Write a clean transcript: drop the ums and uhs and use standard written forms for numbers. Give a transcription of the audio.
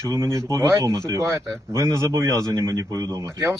Що ви мені Шукайте, повідомите його. шукайте. Ви не зобов'язані мені повідомити. Так я вам